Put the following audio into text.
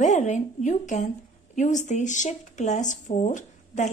Wherein you can use the shift plus 4, the